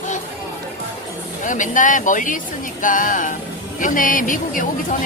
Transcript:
맨날 멀리 있으니까 전에 미국에 오기 전에.